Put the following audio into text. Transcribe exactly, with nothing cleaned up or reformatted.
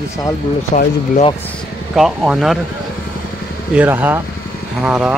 विशाल size blocks का honour ये रहा हमारा।